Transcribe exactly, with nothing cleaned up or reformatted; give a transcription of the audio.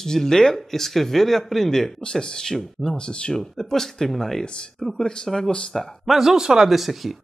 De ler, escrever e aprender. Você assistiu? Não assistiu? Depois que terminar esse, procura que você vai gostar. Mas vamos falar desse aqui.